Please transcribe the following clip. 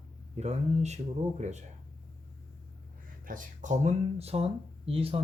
이런 식으로 그려져요. 다시 검은 선, 이 선.